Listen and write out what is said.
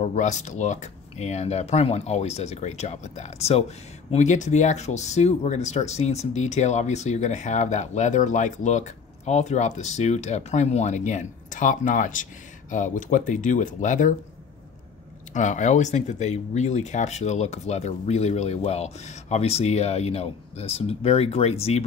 Rust look, and Prime 1 always does a great job with that. So when we get to the actual suit, we're going to start seeing some detail. Obviously, you're going to have that leather-like look all throughout the suit. Prime 1, again, top-notch with what they do with leather. I always think that they really capture the look of leather really, really well. Obviously, you know, some very great zebra.